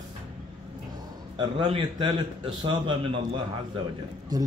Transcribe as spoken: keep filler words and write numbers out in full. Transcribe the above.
الرمي الثالث إصابة من الله عز وجل.